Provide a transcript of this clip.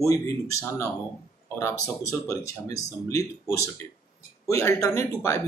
कोई भी नुकसान ना हो और आप सकुशल परीक्षा में सम्मिलित हो सके। कोई अल्टरनेट उपाय भी।